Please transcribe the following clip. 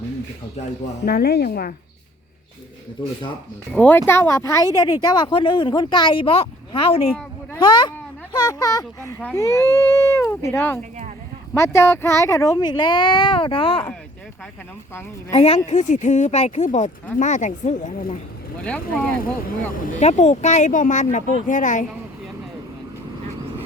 มันจะเข้าใจกว่า นั่นแหละยังว่า ในโทรศัพท์ โอ้ยเจ้าว่าไผเดี๋ยวนี้เจ้าว่าคนอื่นคนไกลบ่เฮานี่ฮะ อิ้วพี่น้อง มาเจอขายขนมอีกแล้วเนาะ เจอขายขนมปังอีกแล้ว อะยังคือสิถือไปคือบ่มาจังซื้ออะไรนะ หมดแล้วมองพวกเมื่อคน จะปลูกไก่บ่มันนะปลูกแค่ใด ต้องเขียนเลย